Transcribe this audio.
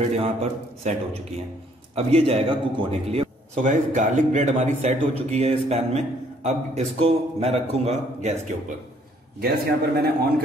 Bread यहाँ पर set हो चुकी है। अब ये जाएगा कुक होने के लिए। So guys, garlic bread हमारी सेट हो चुकी है इस पैन में। अब इसको मैं रखूंगा गैस के ऊपर। गैस यहाँ पर मैंने ऑन